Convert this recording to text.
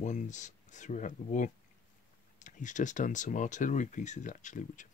Ones throughout the war. He's just done some artillery pieces actually, which are